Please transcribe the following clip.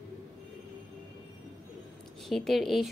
শীতের এই